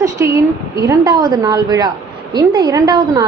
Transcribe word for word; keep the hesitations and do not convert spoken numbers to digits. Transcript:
சஷ்டியின் இரண்டாவது நாள் விழா. இந்த இரண்டாவது நாள்.